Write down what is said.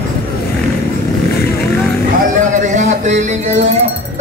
Hala ka diha, thrilling kayo.